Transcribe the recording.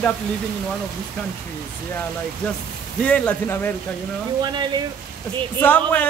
Up living in one of these countries. Yeah, like just here in Latin America, you know. You wanna live somewhere.